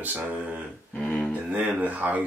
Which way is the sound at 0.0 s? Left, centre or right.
Right.